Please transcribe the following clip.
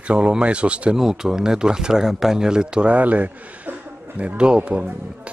Non l'ho mai sostenuto né durante la campagna elettorale né dopo.